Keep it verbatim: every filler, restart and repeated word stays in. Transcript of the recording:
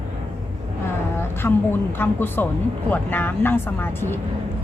เอ่อทำบุญทำกุศลกรวดน้ำนั่งสมาธิ